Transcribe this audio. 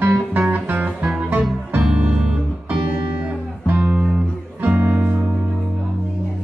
(no speech)